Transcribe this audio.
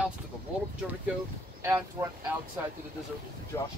To the wall of Jericho and run outside to the desert of Joshua.